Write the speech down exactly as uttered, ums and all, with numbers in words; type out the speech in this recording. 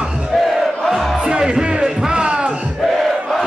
Say hip hop.